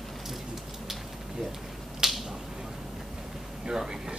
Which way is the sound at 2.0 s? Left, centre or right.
Centre.